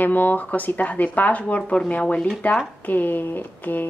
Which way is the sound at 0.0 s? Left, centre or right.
Left.